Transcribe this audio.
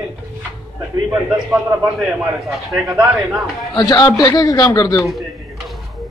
तकरीबन 10-15 बंदे हैं हमारे साथ, ठेकेदार है ना। अच्छा, आप ठेके के काम करते हो?